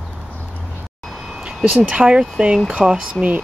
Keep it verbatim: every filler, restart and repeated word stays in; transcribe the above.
This entire thing cost me